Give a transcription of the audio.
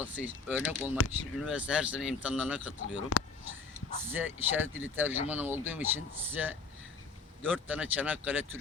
Örnek olmak için üniversite her sene imtihanlarına katılıyorum. Size işaret dili tercümanı olduğum için size 4 tane Çanakkale Türk.